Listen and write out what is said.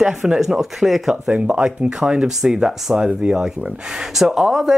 definite, it's not a clear-cut thing, but I can kind of see that side of the argument. So are there